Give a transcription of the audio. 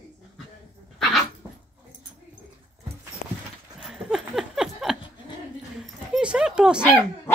Who's that, Blossom?